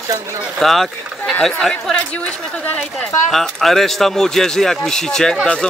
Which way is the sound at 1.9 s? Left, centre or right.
Centre.